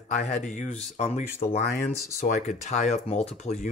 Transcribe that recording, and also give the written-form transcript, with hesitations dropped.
I had to use Unleash the Lions so I could tie up multiple